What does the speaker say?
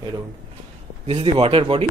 Around. This is the water body.